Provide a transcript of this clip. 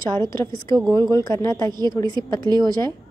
चारों तरफ इसको गोल गोल करना है ताकि ये थोड़ी सी पतली हो जाए।